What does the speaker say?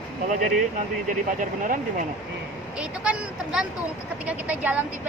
Kalau jadi nanti jadi pacar beneran gimana? Ya itu kan tergantung ketika kita jalan tiba.